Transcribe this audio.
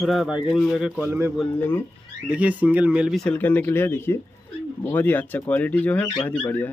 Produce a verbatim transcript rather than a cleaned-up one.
थोड़ा बार्गेनिंग करके कॉल में बोल लेंगे। देखिए सिंगल मेल भी सेल करने के लिए है। देखिए बहुत ही अच्छा क्वालिटी जो है बहुत ही बढ़िया है।